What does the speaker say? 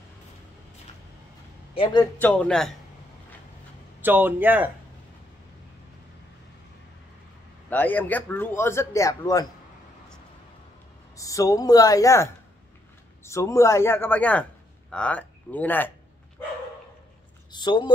Em lên trồn này. Trồn nhá. Đấy, em ghép lũa rất đẹp luôn. Số 10 nhá. Số 10 nhá các bác nhá. Đấy, như này. Số 10.